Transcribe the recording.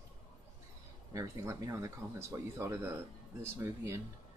And everything. Let me know in the comments what you thought of this movie and